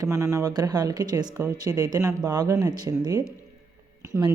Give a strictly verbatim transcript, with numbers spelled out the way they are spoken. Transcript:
మన నవగ్రహాలకి చేసుకోవచ్చు. ఇదైతే నాకు బాగా నచ్చింది. మంచి.